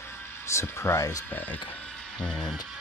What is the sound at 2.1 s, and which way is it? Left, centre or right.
Speech, centre.